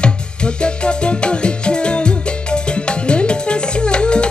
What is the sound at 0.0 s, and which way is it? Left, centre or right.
Music, left.